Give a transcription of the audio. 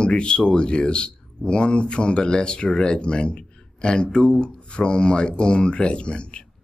Wounded soldiers, one from the Leicester Regiment and two from my own regiment.